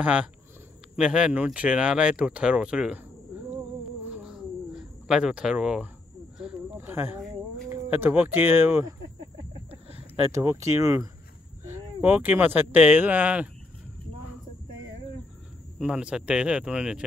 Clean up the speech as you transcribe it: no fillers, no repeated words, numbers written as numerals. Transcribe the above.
Ha, nej saib nuv ntses na, laib ib tug thawv rau xwb. Laib tus thawv rau. Laib tus pob kib, laib tus pob kib, pob kib mas txhais tes xwb na. Mas txhais tes xwb tus no.